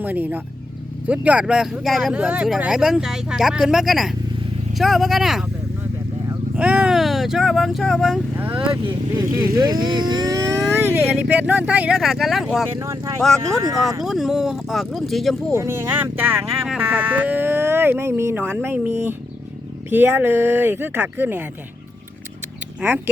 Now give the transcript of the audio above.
มื้อนี้เนาะสุดยอดเลยยายลำดวนสุดยอดให้เบิ่งจับขึ้นมากันน่ะชอบเบิ่งกันน่ะ เอาแบบน้อยแบบใดเอา เออชอบเบิ่งชอบเบิ่ง เอ้ยพี่พี่พี่พี่พี่พี่ เฮ้ยนี่อันนี้เพชรนนไทยเด้อค่ะกำลังออก เป็นนอนไทย ออกรุ่นออกรุ่นหมูออกรุ่นสีชมพู อันนี้งามจ้างามค่ะ งามคักเลย ไม่มีหนอนไม่มีเพี้ยเลย คือคักคือแหน่แท้อ่ะ